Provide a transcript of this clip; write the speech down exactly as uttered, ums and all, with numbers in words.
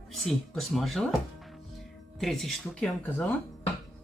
Всі посмажила. тридцять штук, я вам казала.